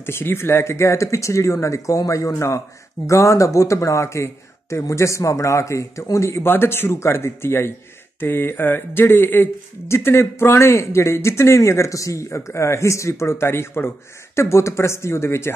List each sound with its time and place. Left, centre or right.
0.0 s speech: left
6.4 s speech: left